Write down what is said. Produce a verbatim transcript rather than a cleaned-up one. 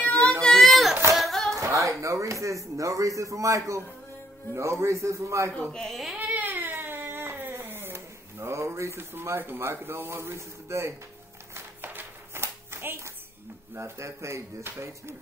No Reese's. All right, no Reese's. No Reese's for Michael. No Reese's for Michael. Okay. No Reese's for Michael. Michael don't want Reese's today. Eight. Not that page. This page here.